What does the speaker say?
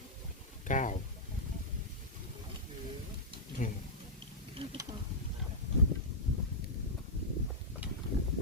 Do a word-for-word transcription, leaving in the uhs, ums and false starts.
เก้า อืม